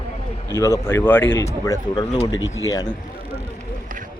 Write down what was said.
ഈ വക പരിപാടികൾ ഇവിടെ തുടർന്നുകൊണ്ടിരിക്കുകയാണ്.